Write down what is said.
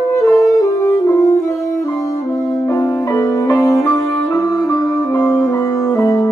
(no speech)